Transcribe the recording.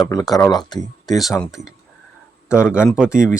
आपल्याला करावं लागते ते सांगतील. तर गणपती.